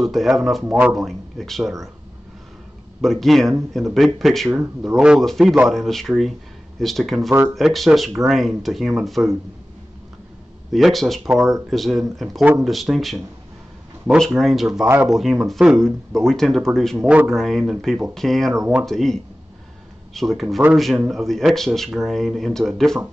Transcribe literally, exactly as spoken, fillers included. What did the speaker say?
that they have enough marbling, et cetera. But again, in the big picture, the role of the feedlot industry is to convert excess grain to human food. The excess part is an important distinction. Most grains are viable human food, but we tend to produce more grain than people can or want to eat. So the conversion of the excess grain into a different